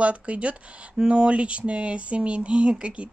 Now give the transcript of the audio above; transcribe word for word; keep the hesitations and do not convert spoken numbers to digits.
Гладко идет, но личные семейные какие-то.